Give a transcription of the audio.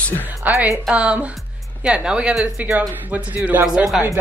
All right, yeah, now we got to figure out what to do to waste our time.